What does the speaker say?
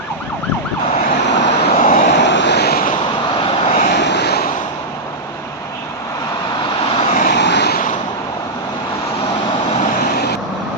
(no speech)